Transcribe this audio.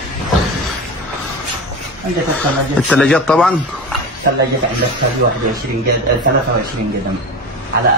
عندك الثلاجة. الثلاجات طبعا. ثلاجة عندك هذه 21 قدم، 23 قدم على.